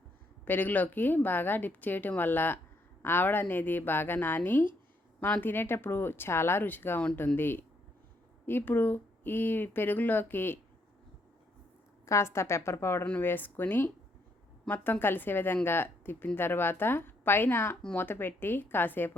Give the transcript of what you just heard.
పెరుగులోకి బాగా డిప్ చేయటం వల్ల ఆవడ అనేది బాగా నాని మనం తినేటప్పుడు చాలా రుచిగా ఉంటుంది. ఇప్పుడు ఈ పెరుగులోకి కాస్త పెప్పర్ పౌడర్ను వేసుకుని మొత్తం కలిసే విధంగా తిప్పిన తర్వాత పైన మూత పెట్టి కాసేపు.